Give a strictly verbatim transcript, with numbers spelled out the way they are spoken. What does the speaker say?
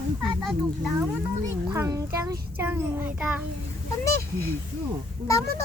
아, 나도 나무놀이 광장시장입니다. 언니, 나무놀이.